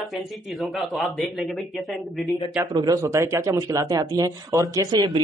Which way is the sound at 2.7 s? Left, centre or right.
Right.